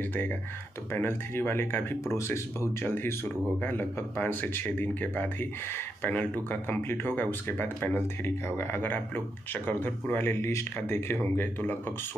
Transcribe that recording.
देगा। तो पैनल 3 वाले का भी प्रोसेस बहुत जल्द ही शुरू होगा, लगभग 5 से 6 दिन के बाद ही पैनल 2 का कंप्लीट होगा, उसके बाद पैनल 3 का होगा। अगर आप लोग चक्रधरपुर वाले लिस्ट का देखे होंगे तो लगभग